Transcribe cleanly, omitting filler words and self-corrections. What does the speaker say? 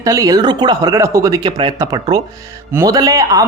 ಎಲ್ಲರೂ ಕೂಡ ಹೊರಗಡೆ ಹೋಗೋದಕ್ಕೆ ಪ್ರಯತ್ನ ಪಟ್ಟರು. ಮೊದಲೇ.